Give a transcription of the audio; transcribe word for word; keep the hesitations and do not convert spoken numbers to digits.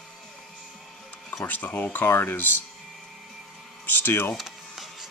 Of course, the whole card is steel.